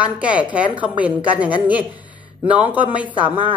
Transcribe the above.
ารแก้แค้นคอมเมนต์กันอย่างนั้นอย่างนี้ น้องก็ไม่สามารถ